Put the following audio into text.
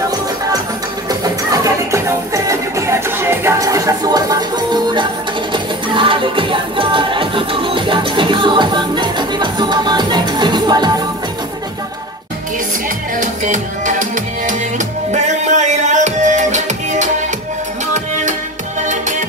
Aquele que não teme o que há de chegar, vista sua armadura. A alegria agora em todo lugar. Pegue sua bandeira, viva sua maneira, tem que espalhar o bem, você declara. Quisiera lo que yo también. Ven, bailame. Blanquita, morena, toda la que.